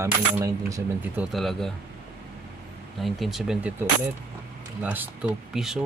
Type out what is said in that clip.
Dami ng 1972 talaga. 1972 ulit. Last 2 piso.